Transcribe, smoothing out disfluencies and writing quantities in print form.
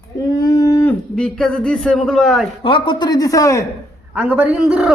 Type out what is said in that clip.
ভিক্ষা যে দিছে মুকুল ভাই। ও কতরি দিছে? আঙ্গ বাড়ি ইন্দুর।